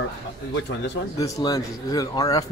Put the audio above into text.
Which one? This one? This lens. Is it an RF